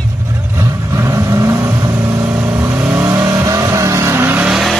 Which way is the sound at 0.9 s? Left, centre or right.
Right.